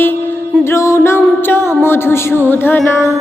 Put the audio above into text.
দ্রোণম চ মধুসূদনা।